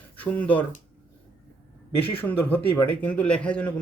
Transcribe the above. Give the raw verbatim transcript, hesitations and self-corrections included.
সুন্দর, বেশি সুন্দর হতেই পারে, কিন্তু লেখায় যেন কোনো।